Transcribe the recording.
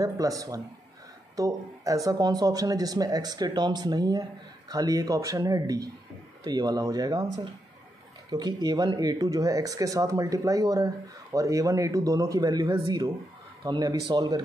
है +1। तो ऐसा कौन सा ऑप्शन है जिसमें x के टर्म्स नहीं है? खाली एक ऑप्शन है डी, तो ये वाला हो जाएगा आंसर, क्योंकि a1 a2 जो है x के साथ मल्टीप्लाई हो रहा है और a1 a2 दोनों की वैल्यू है 0। तो हमने अभी सॉल्व करके।